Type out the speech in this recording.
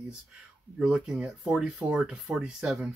You're looking at 44 to 47